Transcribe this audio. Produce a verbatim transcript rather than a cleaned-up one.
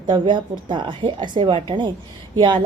कर्तव्यापुरता आहे असे वाटणे याला.